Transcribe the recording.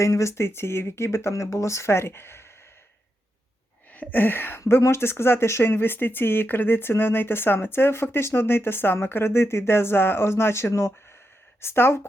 Інвестиції, в якій би там не було сфері. Ви можете сказати, що інвестиції і кредит — це не одне й те саме. Це фактично одне й те саме. Кредит йде за означену ставку.